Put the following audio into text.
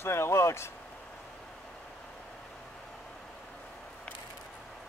Than it looks.